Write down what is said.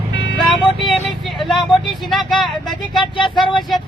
लांबोटी सीना नदीकाठच्या सर्व.